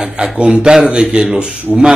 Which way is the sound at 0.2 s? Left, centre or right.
Right.